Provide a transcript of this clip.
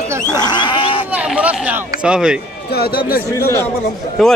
صافي. هذا.